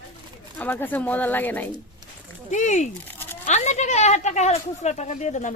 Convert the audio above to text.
আমার কাছে মজা লাগে নাই। কি? আপনি টাকা টাকা খুচরা টাকা দিয়ে দেন।